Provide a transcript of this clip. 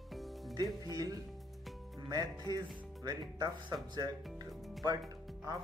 They feel math is very tough subject, but